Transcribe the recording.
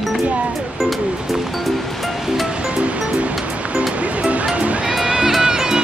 Yeah.